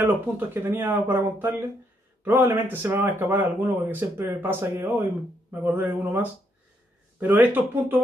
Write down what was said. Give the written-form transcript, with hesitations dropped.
Los puntos que tenía para contarles. Probablemente se me va a escapar alguno porque siempre pasa que hoy me acordé de uno más. Pero estos puntos.